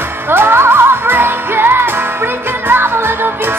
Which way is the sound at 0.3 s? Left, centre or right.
Right.